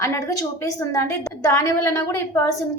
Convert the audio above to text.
అన్నట్టుగా చూపిస్తుందండి. దాని వలన కూడా ఈ పర్సన్.